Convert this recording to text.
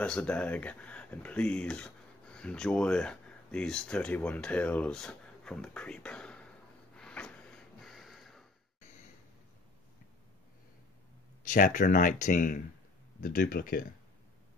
Dag, and please enjoy these 31 tales from the Creep. Chapter 19. The Duplicate.